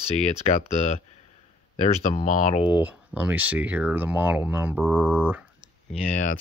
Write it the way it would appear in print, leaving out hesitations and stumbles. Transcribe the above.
See, it's got the, there's the model. Let me see here, the model number. Yeah,